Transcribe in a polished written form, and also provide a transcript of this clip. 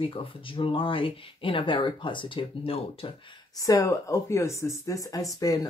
Week of July in a very positive note. So, Ophiuchus, this has been